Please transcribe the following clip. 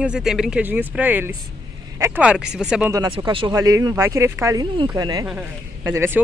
E tem brinquedinhos pra eles. É claro que se você abandonar seu cachorro ali, ele não vai querer ficar ali nunca, né? Mas ele vai ser